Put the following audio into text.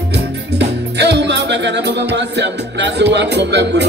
Ewu ma bɛka na bɛba ma asɛm na so wakoma mu no.